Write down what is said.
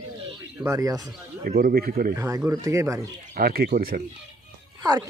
বাড়ি আছে। এই গরু বিক্রি করে? হ্যাঁ, গরুর থেকেই বাড়ি। আর কি করেছেন? আর।